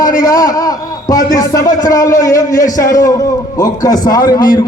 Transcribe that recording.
10 సంవత్సరాల్లో ఏం చేశారో ఒక్కసారి మీరు.